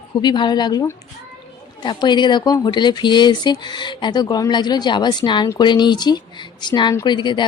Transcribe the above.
খুবই ভালো লাগলো। তারপর এদিকে দেখো হোটেলে ফিরে এসে এত গরম লাগছিলো যে আবার স্নান করে নিয়েছি। স্নান করে এদিকে।